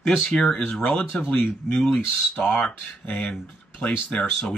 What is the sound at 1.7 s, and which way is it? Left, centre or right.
Speech, centre.